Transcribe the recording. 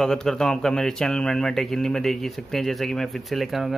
स्वागत करता हूं आपका मेरे चैनल मैनमैन टेक हिंदी में। देख ही सकते हैं जैसा कि मैं फिर से लेकर आऊँगा।